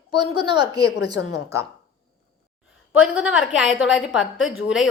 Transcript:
പൊൻകുന്നം വർക്കിയെ കുറിച്ചൊന്ന് നോക്കാം. പൊൻകുന്നം വർക്കി 1910 ജൂലൈ